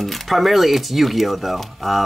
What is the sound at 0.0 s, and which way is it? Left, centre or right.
Speech, centre.